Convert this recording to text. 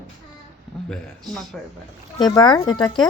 ব্যাস। এবার এটাকে।